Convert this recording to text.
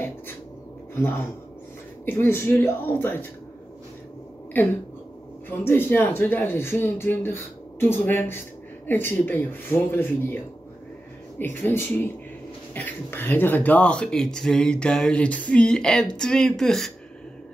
Van de ander. Ik wens jullie altijd en van dit jaar 2024 toegewenst. En ik zie je bij je volgende video. Ik wens jullie echt een prettige dag in 2024.